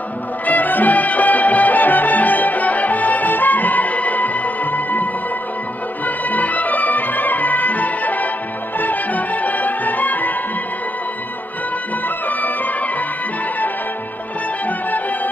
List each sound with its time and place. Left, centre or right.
0.5 s music: left
12.3 s music: left